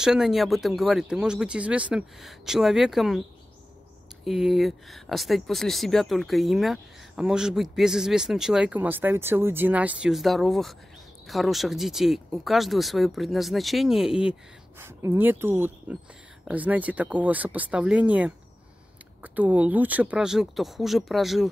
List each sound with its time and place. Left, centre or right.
0.0 s speech: centre
4.2 s speech: centre